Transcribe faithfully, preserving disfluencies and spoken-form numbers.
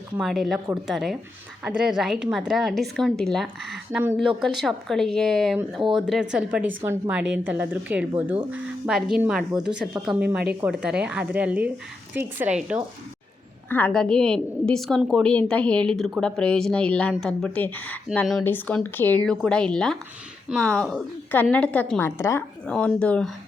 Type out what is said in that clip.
ಮಾಡಿಯೆಲ್ಲ ಕೊಡ್ತಾರೆ. ಆದರೆ ರೈಟ್ ಮಾತ್ರ ಡಿಸ್ಕೌಂಟ್ ಇಲ್ಲ. ನಮ್ಮ ಲೋಕಲ್ ಶಾಪ್ಗಳಿಗೆ ಹೋದರೆ ಸ್ವಲ್ಪ ಡಿಸ್ಕೌಂಟ್ ಮಾಡಿ ಅಂತೆಲ್ಲಾದರೂ ಕೇಳ್ಬೋದು, ಬಾರ್ಗಿನ್ ಮಾಡ್ಬೋದು, ಸ್ವಲ್ಪ ಕಮ್ಮಿ ಮಾಡಿ ಕೊಡ್ತಾರೆ. ಆದರೆ ಅಲ್ಲಿ ಫಿಕ್ಸ್ ರೈಟು. ಹಾಗಾಗಿ ಡಿಸ್ಕೌಂಟ್ ಕೊಡಿ ಅಂತ ಹೇಳಿದರೂ ಕೂಡ ಪ್ರಯೋಜನ ಇಲ್ಲ ಅಂತ ಅಂದ್ಬಿಟ್ಟು ನಾನು ಡಿಸ್ಕೌಂಟ್ ಕೇಳಲೂ ಕೂಡ ಇಲ್ಲ. ಕನ್ನಡಕಕ್ಕೆ ಮಾತ್ರ ಒಂದು.